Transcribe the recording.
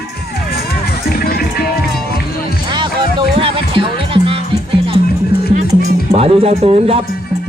คนดูนะเป็นแถวเลยนะนั่งในเส้นอ่ะ มาดูช่างตูนครับ